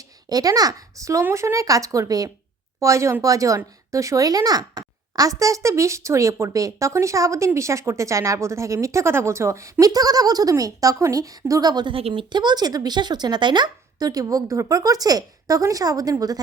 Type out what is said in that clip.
এটা না স্লো মোশনের কাজ করবে, পয়জন পয়জন, তো শরীরে না আস্তে আস্তে বিষ ছড়িয়ে পড়বে। তখনই শাহাবুদ্দিন বিশ্বাস করতে চায় না আর বলতে থাকে, মিথ্যে কথা বলছো, মিথ্যে কথা বলছো তুমি। তখনই দুর্গা বলতে থাকে, মিথ্যে বলছে তো বিশ্বাস হচ্ছে না তাই না, তোর কি বুক ধরপড় করছে? তখনই শাহাবুদ্দিন বলতে থাকে।